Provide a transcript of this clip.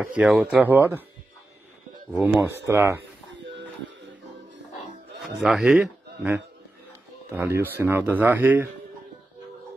Aqui é a outra roda. Vou mostrar as arreias, né? Tá ali o sinal das arreias.